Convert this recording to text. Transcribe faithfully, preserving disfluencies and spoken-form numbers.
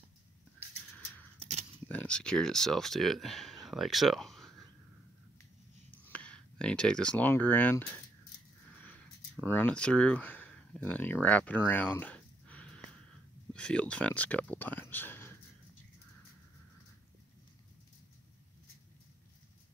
Then it secures itself to it like so. Then you take this longer end, run it through, and then you wrap it around the field fence a couple times.